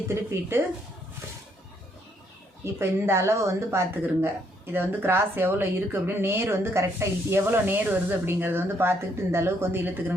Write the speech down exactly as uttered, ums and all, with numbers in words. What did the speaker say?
திருப்பிட்டு இப்போ இந்த அளவை வந்து பார்த்துக்கிறோங்க. இதை வந்து கிராஸ் எவ்வளோ இருக்குது அப்படின்னு நேர் வந்து கரெக்டாக எவ்வளோ நேர் வருது அப்படிங்கிறத வந்து பார்த்துக்கிட்டு இந்த அளவுக்கு வந்து இழுத்துக்கிறோங்க.